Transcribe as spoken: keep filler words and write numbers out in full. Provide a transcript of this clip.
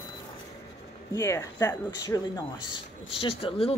Yeah, that looks really nice. It's just a little